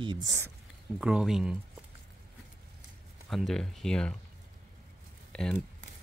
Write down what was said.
Weeds growing under here, and